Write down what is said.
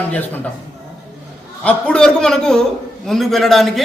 చేసుకుంటాం. అప్పుడు వరకు మనకు ముందుకు వెళ్ళడానికి.